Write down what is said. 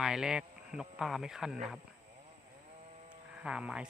ไม้แรกนกป่าไม่ขั้นนะครับ หาไม้